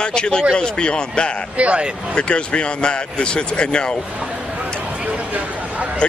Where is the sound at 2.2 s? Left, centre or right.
Left.